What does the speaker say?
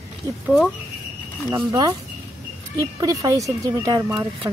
இப்போது நம்ம இப்படி 5 சென்டிமீட்டர் மார்க்.